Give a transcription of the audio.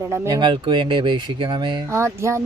ഞങ്ങൾക്ക് വേണ്ടി അപേക്ഷിക്കണമേ. ആധ്യാത്മിക.